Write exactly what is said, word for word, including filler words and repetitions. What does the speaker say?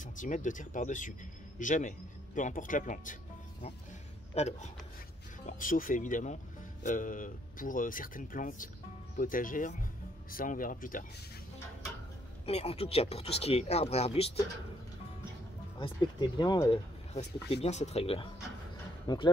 Centimètres de terre par-dessus. Jamais, peu importe la plante. Hein. Alors, alors, sauf évidemment euh, pour certaines plantes potagères, ça on verra plus tard. Mais en tout cas, pour tout ce qui est arbre et arbuste, respectez bien, euh, respectez bien cette règle. Donc là,